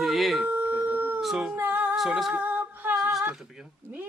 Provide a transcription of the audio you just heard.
Yeah. So let's go. So just go at the beginning.